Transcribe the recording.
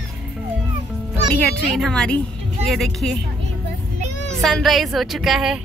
ये ट्रेन हमारी, ये देखिए सनराइज हो चुका है।